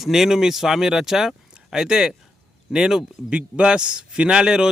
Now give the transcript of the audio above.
నేను మీ స్వామి రచ్చ. అయితే నేను big boss finale రోజు.